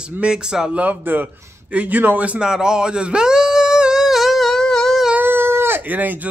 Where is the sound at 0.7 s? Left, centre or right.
Right; by 5.0 s centre.